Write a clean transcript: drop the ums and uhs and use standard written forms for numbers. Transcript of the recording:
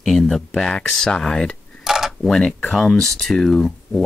In the back side when it comes to